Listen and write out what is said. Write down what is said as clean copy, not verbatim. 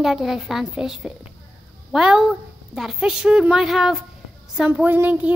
Out that I found fish food? Well, that fish food might have some poisoning to